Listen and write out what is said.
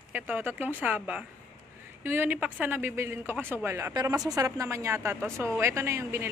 Ito, tatlong saba. Yung Unipak sana bibilin ko kaso wala. Pero mas masarap naman yata to. So, ito na yung binili.